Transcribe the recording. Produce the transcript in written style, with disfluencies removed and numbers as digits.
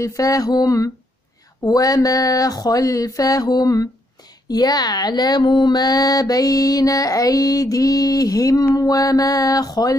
وما خلفهم يعلم ما بين أيديهم وما.